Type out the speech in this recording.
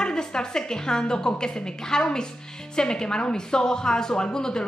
De estarse quejando con que se me quemaron mis hojas o algunos de los